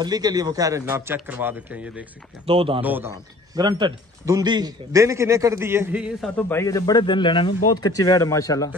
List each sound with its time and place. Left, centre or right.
0.0 s speech: centre
2.4 s speech: centre
2.8 s a man's voice: centre